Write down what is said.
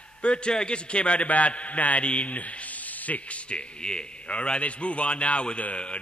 But I guess it came out about 1960, yeah. All right, let's move on now with